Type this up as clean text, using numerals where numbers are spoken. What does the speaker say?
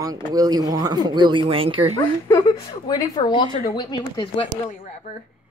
Willy Wanker. Waiting for Walter to whip me with his wet willy wrapper.